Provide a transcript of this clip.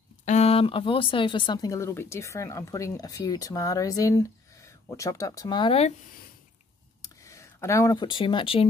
I've also, for something a little bit different, I'm putting a few tomatoes in, or chopped up tomato. I don't want to put too much in.